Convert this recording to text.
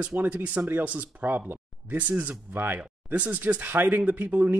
Just want it to be somebody else's problem. This is vile. This is just hiding the people who need.